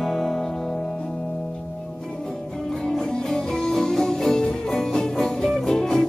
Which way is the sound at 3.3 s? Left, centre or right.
Centre.